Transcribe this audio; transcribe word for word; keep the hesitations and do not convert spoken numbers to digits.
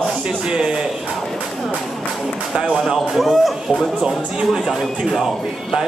谢谢。台湾哦，我们我们总机会长有 Q 了哦，台。